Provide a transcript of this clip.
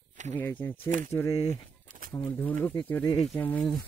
ମୁଇଁ ଆଇଛେଁ ଛେଲ୍ ଚରେଇ, ଆମର୍ ଢୁଲୁକେ ଚରେଇ ଆଇଛେଁ ମୁଇଁ।